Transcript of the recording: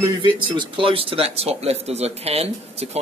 Move it to as close to that top left as I can to kind